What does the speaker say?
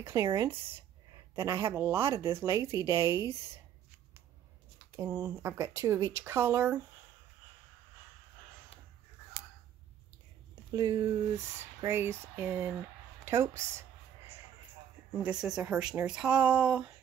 Clearance. Then I have a lot of this Lazydays. And I've got two of each color. The blues, grays, and taupes. And this is a Herrschner's Hall.